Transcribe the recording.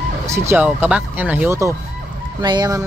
Xin chào các bác, em là Hiếu ô tô. Hôm nay em.